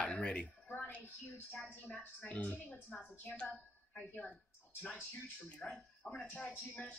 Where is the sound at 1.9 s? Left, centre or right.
Left.